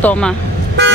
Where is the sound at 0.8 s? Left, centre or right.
Right.